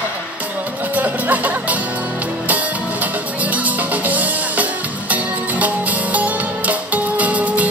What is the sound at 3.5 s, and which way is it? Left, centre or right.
Music, right.